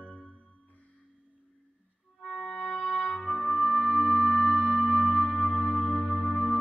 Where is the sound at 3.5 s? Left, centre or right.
Right.